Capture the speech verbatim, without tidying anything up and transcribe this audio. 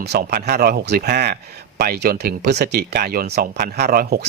สองพันห้าร้อยหกสิบห้า ไปจนถึงพฤศจิกายน สองพันห้าร้อยหก